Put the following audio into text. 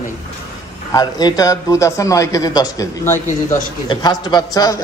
আর এটা দুধ আছে 9 KG 10 KG. 9 KG 10 KG. First বাচ্চা।